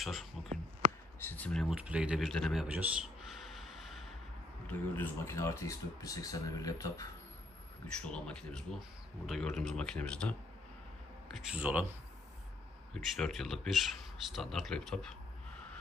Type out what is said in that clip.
Bugün Steam Remote Play'de bir deneme yapacağız. Burada gördüğünüz makine RTX 4080'li bir laptop. Güçlü olan makinemiz bu. Burada gördüğümüz makinemiz de güçsüz olan 3-4 yıllık bir standart laptop.